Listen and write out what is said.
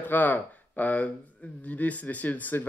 Heures. L'idée, c'est d'essayer de